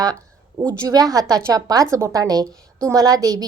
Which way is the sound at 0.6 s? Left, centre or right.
Right.